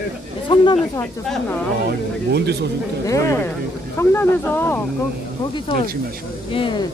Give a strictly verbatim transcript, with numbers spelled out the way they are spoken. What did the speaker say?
성남에서 왔죠, 성남. 아, 먼 데서 오셨다. 네, 성남에서 거, 거기서 열심히 하시고. 예.